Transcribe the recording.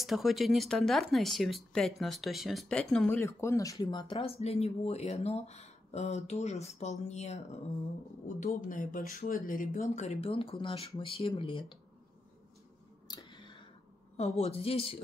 Хоть и нестандартное 75 на 175, но мы легко нашли матрас для него, и оно тоже вполне удобное и большое для ребенка. Ребенку нашему 7 лет. Вот здесь